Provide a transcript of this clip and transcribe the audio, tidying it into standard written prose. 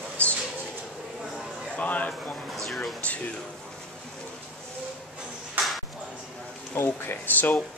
So 5.02. Okay, so